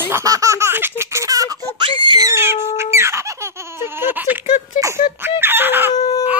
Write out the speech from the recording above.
Tickle, tickle, tickle, tickle.